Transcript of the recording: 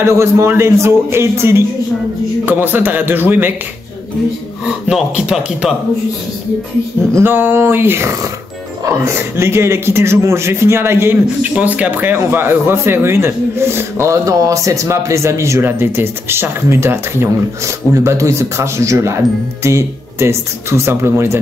Malheureusement, Lenzo et Telly. Comment ça, t'arrêtes de jouer, mec? Non, quitte pas, quitte pas. Non, les gars, il a quitté le jeu. Bon, je vais finir la game. Je pense qu'après, on va refaire une. Oh non, cette map, les amis, je la déteste. Sharkmuda Triangle, où le bateau il se crache, je la déteste. Tout simplement, les amis.